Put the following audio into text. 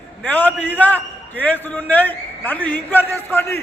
నా మీద కేసులున్నాయి, నన్ను ఎంక్వైరీ చేసుకోండి.